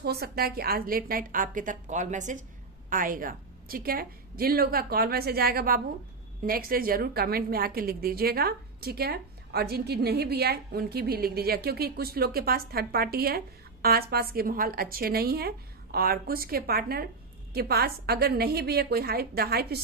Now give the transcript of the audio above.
हो सकता है कि आज लेट नाइट आपके तरफ कॉल मैसेज आएगा, ठीक है। जिन लोगों का कॉल मैसेज आएगा बाबू, नेक्स्ट डे जरूर कमेंट में आके लिख दीजिएगा, ठीक है। और जिनकी नहीं भी आए उनकी भी लिख दीजिएगा, क्योंकि कुछ लोग के पास थर्ड पार्टी है, आसपास के माहौल अच्छे नहीं है, और कुछ के पार्टनर के पास अगर नहीं भी है कोई हाई।